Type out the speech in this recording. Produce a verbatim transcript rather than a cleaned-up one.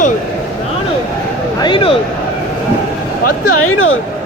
நானூறு, ஐநூறு, பத்து ஐநூறு.